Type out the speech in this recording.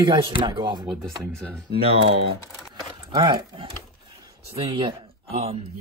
You guys should not go off of what this thing says. No. All right. So then you get